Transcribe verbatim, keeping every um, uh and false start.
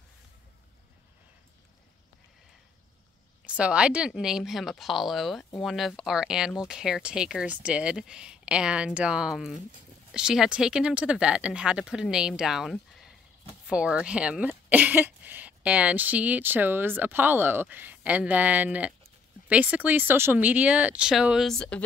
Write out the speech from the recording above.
So I didn't name him Apollo. One of our animal caretakers did. And um, she had taken him to the vet and had to put a name down for him. And she chose Apollo. And then basically social media chose